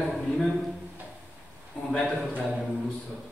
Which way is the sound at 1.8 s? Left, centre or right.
Centre.